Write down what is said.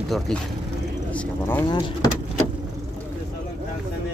To'rtlik diska balonlar.